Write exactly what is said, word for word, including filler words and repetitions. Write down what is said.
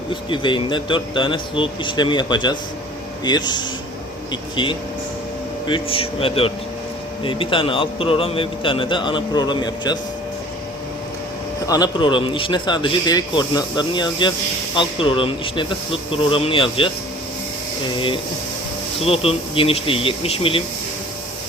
Üst yüzeyinde dört tane slot işlemi yapacağız. bir, iki, üç ve dört. Bir tane alt program ve bir tane de ana program yapacağız. Ana programın içine sadece delik koordinatlarını yazacağız. Alt programın içine de slot programını yazacağız. Ee, slotun genişliği yetmiş milim.